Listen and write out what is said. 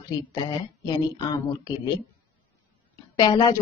खरीदता है, यानी आम और केले। पहला जो